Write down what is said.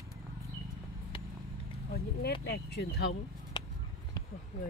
Có những nét đẹp truyền thống của người.